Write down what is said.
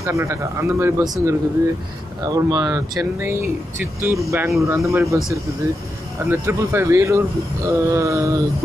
கர்நாடகா அந்த மாதிரி பஸ்ஸுங்க இருக்குது. அப்புறமா சென்னை சித்தூர் பெங்களூர் அந்த மாதிரி பஸ் இருக்குது. அந்த 555 வேலூர்.